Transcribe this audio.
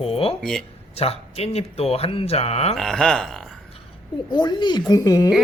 예. 자, 깻잎도 한 장 아하. 올리고.